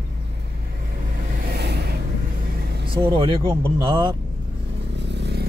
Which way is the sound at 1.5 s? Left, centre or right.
Right.